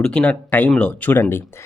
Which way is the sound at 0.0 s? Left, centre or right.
Centre.